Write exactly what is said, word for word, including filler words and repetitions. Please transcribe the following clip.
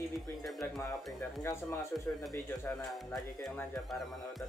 T V Printer Vlog mga ka-printer. Hanggang sa mga susunod na video, sana lagi kayong nandiyan para manood at